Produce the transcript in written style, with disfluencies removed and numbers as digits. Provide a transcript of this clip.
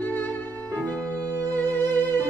(no speech)